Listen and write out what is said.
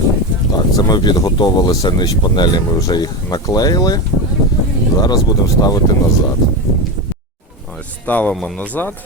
Так, це ми підготовили сендвіч панелі, ми вже їх наклеїли. Зараз будемо ставити назад. Ось ставимо назад.